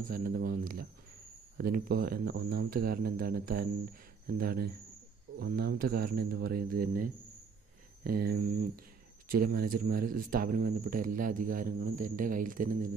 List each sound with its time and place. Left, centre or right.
0.0 s speech: right